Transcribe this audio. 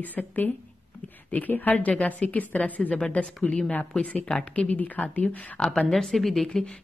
सकते हैं। देखिए हर जगह से किस तरह से जबरदस्त फूली। मैं आपको इसे काट के भी दिखाती हूँ, आप अंदर से भी देख लें।